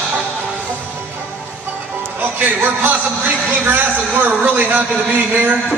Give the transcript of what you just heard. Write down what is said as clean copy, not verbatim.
Okay, we're Possum Creek Bluegrass, and we're really happy to be here.